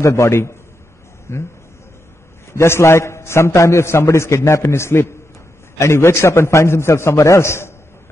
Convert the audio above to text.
Body. Just like sometimes if somebody is kidnapped in his sleep and he wakes up and finds himself somewhere else.